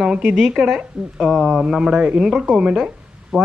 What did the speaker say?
നമുക്ക് ഇതിൽ കൂടെ നമ്മുടെ ഇൻ്റർകോമിൻ്റെ.